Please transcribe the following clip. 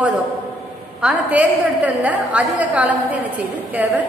போதும். ஆனால் தேர்ந்தெடுத்ததில் அதிக காலம் வந்து என்ன செய்யுது, தேவை.